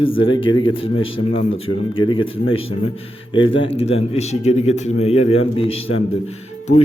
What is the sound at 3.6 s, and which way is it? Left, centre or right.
Speech, left.